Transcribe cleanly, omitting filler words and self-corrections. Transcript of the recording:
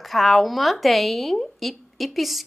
Calma, tem.